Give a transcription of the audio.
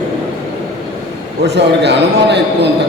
ಬಹುಶಃ ಅವರಿಗೆ ಅನುಮಾನ ಇತ್ತು ಅಂತ.